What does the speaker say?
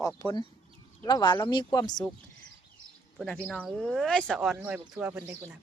ออกผล ลาวว่าลาวมีความสุข พุ้นน่ะพี่น้องเอ้ย สะออนหน่วยบักถั่วเพิ่นเด้พุ้นน่ะ